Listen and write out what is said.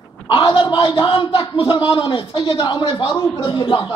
Azerbaijan तक मुसलमानों ने सैयदना उमर फारूक रज़ी अल्लाह।